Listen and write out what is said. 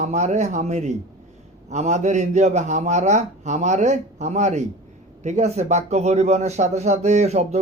হামারে হামেরি। আমাদের হিন্দি হবে হামারা, হামারে, হামারি। ঠিক আছে, বাক্য পরিবহনের সাথে সাথে শব্দ।